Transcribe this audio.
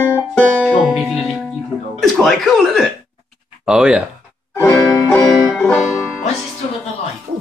Go on, Big Lily, you can go. It's quite cool, isn't it? Oh yeah. Why is it still got the light?